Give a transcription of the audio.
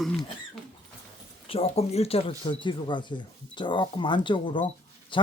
조금 일자로 더 뒤로 가세요. 조금 안쪽으로.